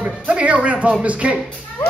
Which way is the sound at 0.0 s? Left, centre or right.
Right.